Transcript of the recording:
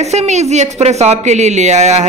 SME Easy Express आपके लिए ले आया है।